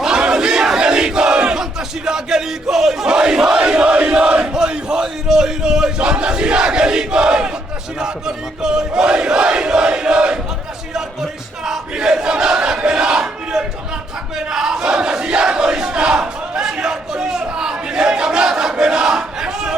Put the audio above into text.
সন্ত্রাসীরা গেলি কই? হই হই রই রই, হই হই রই রই। সন্ত্রাসীরা গেলি কই? সন্ত্রাসীরা গেলি কই? হই হই রই রই। সন্ত্রাসীরা করিস না, পিঠের চামড়া থাকবে না, পিঠের চামড়া থাকবে না। সন্ত্রাসীরা করিস না, সন্ত্রাসীরা করিস না, পিঠের চামড়া থাকবে না।